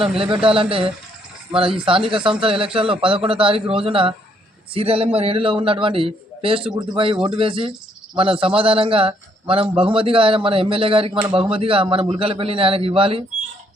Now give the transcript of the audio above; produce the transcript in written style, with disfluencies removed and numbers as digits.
నిలబెట్టాలంటే మన ఈ స్థానిక సంస్థల ఎలక్షన్లో 11వ తారీఖు రోజున సీరియల్ నెంబర్ 7లో ఉన్నటువంటి పేస్ట్ గుర్తుపై ఓటు వేసి మన సమాధానంగా మనం బహుమతిగా ఆయన మన ఎమ్మెల్యే గారికి మన బహుమతిగా మన ములకలపల్లిని ఆయనకు ఇవ్వాలి.